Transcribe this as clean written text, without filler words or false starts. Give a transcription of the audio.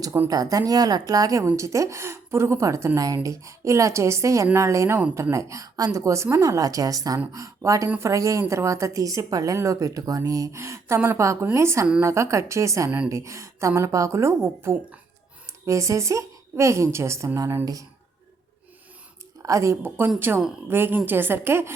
ఉంచుకుంటా. ధనియాలు అట్లాగే ఉంచితే పురుగు పడుతున్నాయండి. ఇలా చేస్తే ఎన్నాళ్ళైనా ఉంటున్నాయి. అందుకోసమని అలా చేస్తాను. వాటిని ఫ్రై అయిన తర్వాత తీసి పళ్ళెంలో పెట్టుకొని తమలపాకుల్ని సన్నగా కట్ చేశానండి. తమలపాకులు ఉప్పు వేసేసి వేగించేస్తున్నానండి. అది కొంచెం వేగించేసరికి.